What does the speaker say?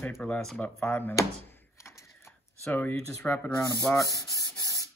Paper lasts about 5 minutes. So you just wrap it around a block.